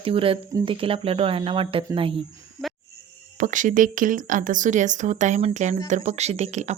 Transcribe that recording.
तीव्र देखील आपल्या डोळ्यांना वाटत नाही. पक्षी देखील आता सूर्यास्त होत आहे म्हटल्यानंतर पक्षी देखील.